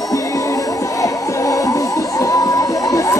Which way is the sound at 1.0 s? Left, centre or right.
Left.